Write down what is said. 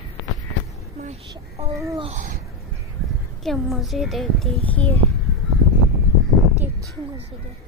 माशाअल्लाह, क्या मस्जिद है, देखिए कितनी अच्छी मस्जिद है।